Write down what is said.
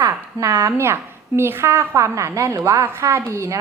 จากน้ำเนี่ยมีค่าความหนาแน่นหรือว่าค่า D เนี่ย